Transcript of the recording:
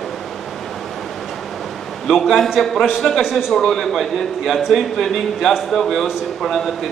लोकांचे प्रश्न कसे सोडवले पाहिजेत याचंही ट्रेनिंग जास्त व्यवस्थितपणानं ते.